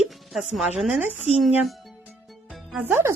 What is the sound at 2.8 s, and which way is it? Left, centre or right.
Speech, right.